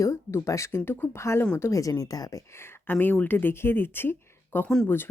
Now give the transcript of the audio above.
দুপাশ কিন্তু খুব ভালো মতো ভেজে নিতে হবে। আমি উল্টে দেখিয়ে দিচ্ছি কখন বুঝবে।